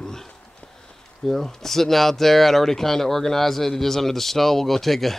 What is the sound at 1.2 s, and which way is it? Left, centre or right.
Speech, centre.